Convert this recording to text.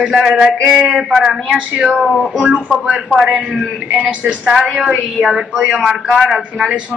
Pues la verdad que para mí ha sido un lujo poder jugar en este estadio y haber podido marcar. Al final es